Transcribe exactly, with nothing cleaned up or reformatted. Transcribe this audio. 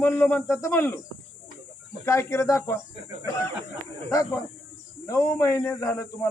म्हणलो म्हणतात तर म्हणलो, मग काय केलं दाखवा, दाखवा. नऊ महिने झालं तुम्हाला.